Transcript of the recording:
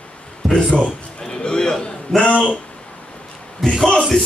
Praise God. Hallelujah. Now, because the